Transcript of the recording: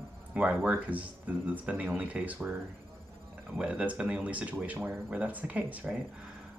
Where I work, because that's been the only case where that's been the only situation where that's the case, right?